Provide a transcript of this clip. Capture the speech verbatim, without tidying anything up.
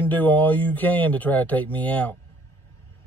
Do all you can to try to take me out.